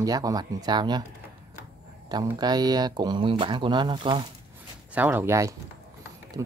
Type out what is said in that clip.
Giá qua mạch làm sao nhé. Trong cái cuộn nguyên bản của nó có 6 đầu dây. Chúng